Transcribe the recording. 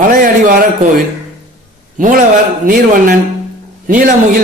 மலை அடிவார கோவில். மூலவர் நீர்வண்ணன் நீலமுகில்.